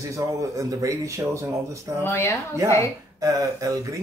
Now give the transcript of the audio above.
He's all in the radio shows and all this stuff. Oh, yeah? Okay. Yeah. El.